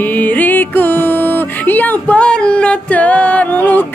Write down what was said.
Diriku yang pernah terluka.